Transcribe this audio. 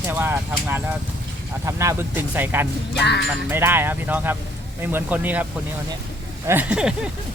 ใช่ว่าทำงานแล้ว ทำหน้าบึ้งตึงใส่กันมันไม่ได้ครับพี่น้องครับ ไม่เหมือนคนนี้ครับคนนี้คนนี้